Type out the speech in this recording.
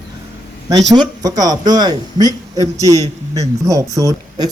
ในชุดประกอบด้วย MiG MG 160